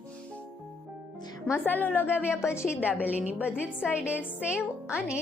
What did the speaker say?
મસાલો લગાવ્યા પછી દાબેલીની બધી જ સાઈડે સેવ અને